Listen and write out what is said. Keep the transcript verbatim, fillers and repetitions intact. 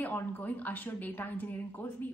Ongoing Azure Data Engineering course. We